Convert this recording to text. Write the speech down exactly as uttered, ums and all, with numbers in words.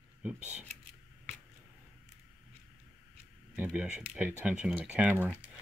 Oops. Maybe I should pay attention to the camera.